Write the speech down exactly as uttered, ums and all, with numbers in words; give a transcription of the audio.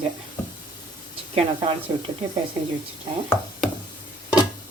சிக்கனை தாளித்து விட்டுட்டு பிசைஞ்சு வச்சுட்டேன்.